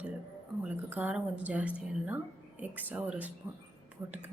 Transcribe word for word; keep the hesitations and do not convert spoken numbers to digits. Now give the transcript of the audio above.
உங்களுக்கு காரம் கொஞ்சம் ஜாஸ்தி வேணும்னா எக்ஸ்ட்ரா ஒரு ஸ்பூன் போட்டுக்கோங்க.